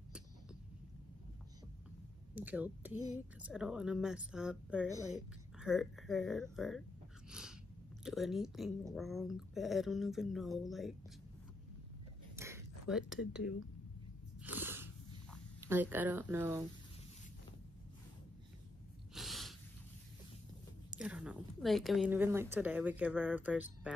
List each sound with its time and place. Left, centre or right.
2.3 s speech: centre
7.2 s sneeze: centre
8.0 s speech: centre
12.4 s a sound: centre
14.4 s a sound: centre
15.6 s speech: centre
19.1 s gasp: centre
20.9 s speech: centre